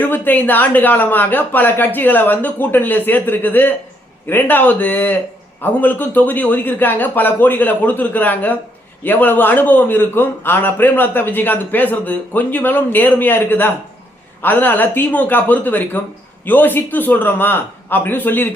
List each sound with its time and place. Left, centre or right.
0.0 s a man's voice: left